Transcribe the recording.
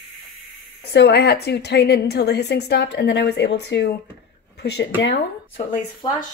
So I had to tighten it until the hissing stopped, and then I was able to push it down so it lays flush.